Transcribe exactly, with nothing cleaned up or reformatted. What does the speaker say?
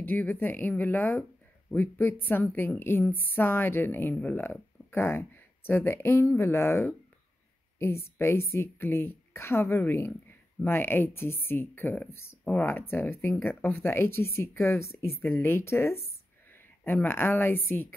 Do with an envelope? We put something inside an envelope. Okay, so the envelope is basically covering my A T C curves. All right, so think of the A T C curves is the letters, and my L A C